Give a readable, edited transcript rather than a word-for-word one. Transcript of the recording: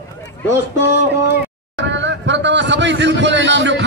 دوستو. پر توهان سڀئي دل کولي انعام ڏيو.